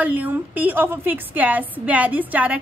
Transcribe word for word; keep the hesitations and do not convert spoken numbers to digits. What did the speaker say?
Volume P of a fixed gas varies directly.